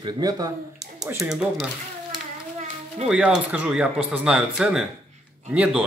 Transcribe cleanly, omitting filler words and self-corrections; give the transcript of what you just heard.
Предмета. Очень удобно. Ну, я вам скажу, я просто знаю цены. Недорого.